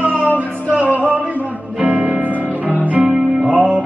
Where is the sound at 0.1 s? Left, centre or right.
Left.